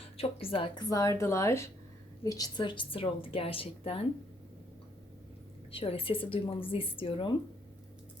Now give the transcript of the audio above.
Çok güzel kızardılar ve çıtır çıtır oldu gerçekten. Şöyle sesi duymanızı istiyorum.